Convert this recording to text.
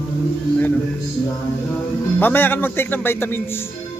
Ayun, oh. Mamaya ka mag-take ng vitamins.